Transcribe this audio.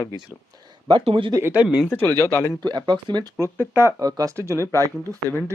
গিয়েছিল। বাট তুমি যদি এটাই মেন্সে চলে যাও, তাহলে কিন্তু অ্যাপ্রক্সিমেট প্রত্যেকটা কাস্টের জন্য প্রায় কিন্তু 70।